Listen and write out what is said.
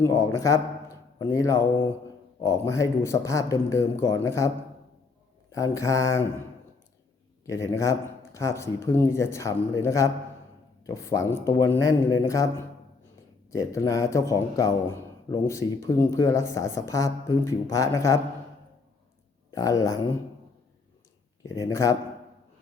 ออกนะครับ วันนี้เรา ออกมาให้ดูสภาพเดิมๆก่อนนะครับ ด้านข้าง เห็นนะครับคราบสีผึ้งนี่จะฉ่ำเลยนะครับ จะฝังตัวแน่นเลยนะครับ เจตนาเจ้าของเก่าลงสีผึ้งเพื่อรักษาสภาพพื้นผิวพระนะครับ ด้านหลัง เห็นนะครับ